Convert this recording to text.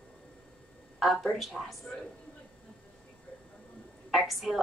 Upper chest. Exhale.